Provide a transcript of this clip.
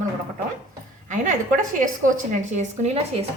ఉడకటం. అయినా అది కూడా చేసుకోవచ్చులేండి, చేసుకునేలా.